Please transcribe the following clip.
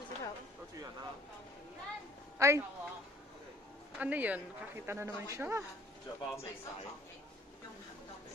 Ay! Ano yun? Nakakita na naman siya. 着包未洗。